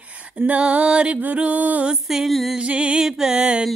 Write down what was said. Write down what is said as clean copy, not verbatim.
نار بروس الجبال.